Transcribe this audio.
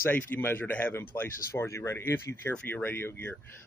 Safety measure to have in place as far as your radio, if you care for your radio gear.